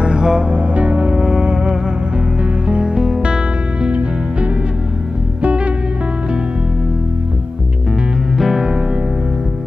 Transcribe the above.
Heart.